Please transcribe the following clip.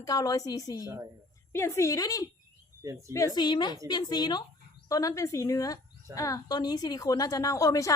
900ซีซี ใช่ครับ เปลี่ยนสีด้วยนี่ เปลี่ยนสี เปลี่ยนสีไหมเปลี่ยนสีเนาะตอนนั้นเป็นสีเนื้อ ใช่ ตอนนี้ซิลิโคนน่าจะเน่าโอ้ไม่ใช่